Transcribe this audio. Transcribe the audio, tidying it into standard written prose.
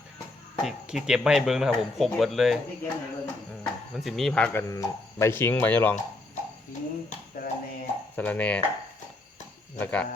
ที่เก็บมาให้เบิ้งนะครับผมครบเบิดเลย ที่เก็บให้เบิ่ง มันสิมีผักกันใบคิงใบยะลอง ขิงสะระแหน่ สะระแหน่แล้วก็